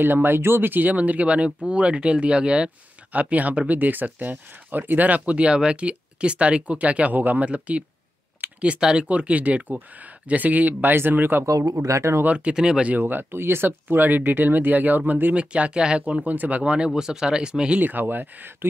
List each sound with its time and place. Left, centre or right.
0.0 s speech: right
3.1 s speech: right
7.4 s speech: right
10.8 s speech: right
12.3 s speech: right
12.5 s speech: centre
13.0 s speech: right
13.7 s speech: right
15.3 s speech: right
16.3 s speech: right
16.6 s speech: right
16.9 s speech: centre
17.7 s speech: right